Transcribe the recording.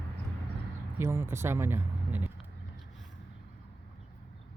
Yung kasama niya.